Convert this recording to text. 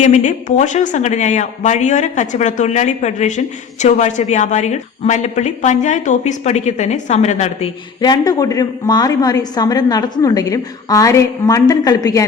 എമ്മിന്റെ പോഷക സംഘടനയായ വഴിയോര കച്ചവട തൊഴിലാളി ഫെഡറേഷൻ ചൊവ്വാഴ്ച വ്യാപാരികൾ മല്ലപ്പള്ളി പഞ്ചായത്ത് ഓഫീസ് പടിക്കൽ തന്നെ സമരം നടത്തി. രണ്ടു കൂട്ടരും മാറി മാറി സമരം നടത്തുന്നുണ്ടെങ്കിലും ആരെ മണ്ടൻ കളിപ്പിക്കാൻ.